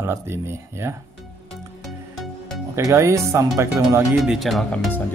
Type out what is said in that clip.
Alat ini ya. Oke guys, sampai ketemu lagi di channel kami selanjutnya.